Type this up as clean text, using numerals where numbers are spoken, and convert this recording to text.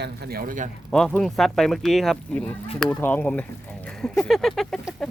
กันข้าวเหนียวด้วยกัน อ๋อเพิ่งซัดไปเมื่อกี้ครับ อิ่มดูท้องผมเนี่ย อ๋อโอเคครับ